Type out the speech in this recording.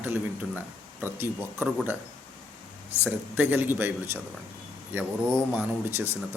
మాటలు వింటున్న ప్రతి ఒక్కరు కూడా శ్రద్ధ కలిగి బైబిల్ చదవండి. ఎవరో మానవుడు చేసిన.